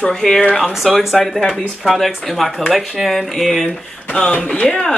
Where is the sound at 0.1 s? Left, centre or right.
Centre.